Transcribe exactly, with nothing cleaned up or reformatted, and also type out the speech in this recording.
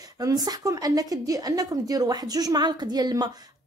ننصحكم انك دي انكم ديروا واحد جوج معالق ديال الماء.